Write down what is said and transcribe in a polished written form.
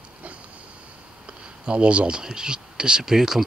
That was odd. It just disappeared completely.